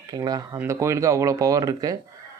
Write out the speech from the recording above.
ஓகேங்களா? அந்த கோயிலுக்கு அவ்வளோ பவர் இருக்குது.